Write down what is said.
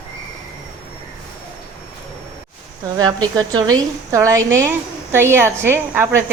તો હવે આપણી કચોરી તળાઈને તૈયાર છે. આપણે.